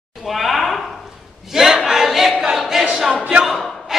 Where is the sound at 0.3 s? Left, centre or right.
Centre.